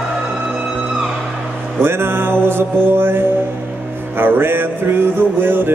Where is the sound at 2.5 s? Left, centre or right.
Right.